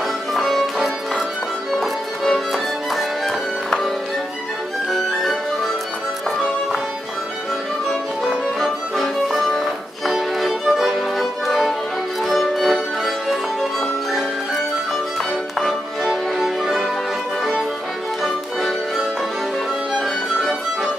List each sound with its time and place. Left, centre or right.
0.3 s music: centre
4.9 s music: centre
8.5 s music: centre
15.6 s music: centre
18.2 s music: centre